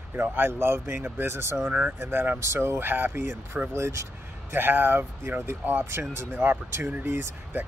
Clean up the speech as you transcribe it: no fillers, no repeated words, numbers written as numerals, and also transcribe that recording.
I love being a business owner and that I'm so happy and privileged to have, the options and the opportunities that